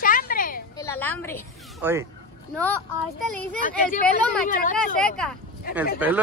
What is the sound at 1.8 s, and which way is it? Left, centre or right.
Speech, centre.